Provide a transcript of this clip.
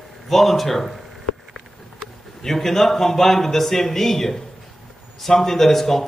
Voluntary. You cannot combine with the same niyyah something that is